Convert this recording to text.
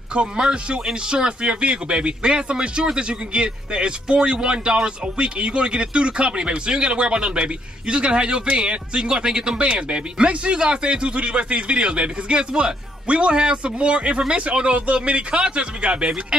Commercial insurance for your vehicle, baby. They have some insurance that you can get that is $41 a week, and you're gonna get it through the company, baby. So you ain't gotta worry about nothing, baby. You just gotta have your van so you can go out there and get them bands, baby. Make sure you guys stay tuned to the rest of these videos, baby, because guess what? We will have some more information on those little mini contracts we got, baby.